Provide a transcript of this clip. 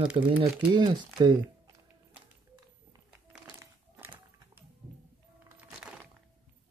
Lo que viene aquí.